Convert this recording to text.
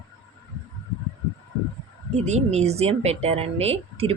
ఇది మ్యూజియం పెట్టారండి.